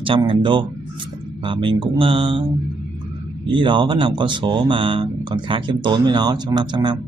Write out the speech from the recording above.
100.000 đô. Và mình cũng nghĩ đó vẫn là một con số mà còn khá khiêm tốn với nó trong năm sang năm.